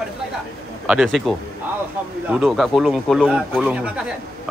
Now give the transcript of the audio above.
Ada seekor. Alhamdulillah. Duduk kat kolong, kolong, kolong.